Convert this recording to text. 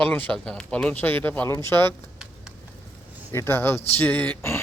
পালং শাক, হ্যাঁ পালং শাক, এটা পালং শাক, এটা হচ্ছে।